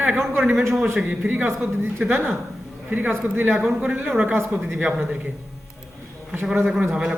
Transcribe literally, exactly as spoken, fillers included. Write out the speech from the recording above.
Account করে নেবেন, সমস্যা কি? ফ্রি কাজ করতে দিচ্ছে, তাই না? ফ্রি কাজ করতে দিলে অ্যাকাউন্ট করে নিলে ওরা কাজ করতে দিবে আপনাদেরকে। আশা করা যায় কোনো ঝামেলা।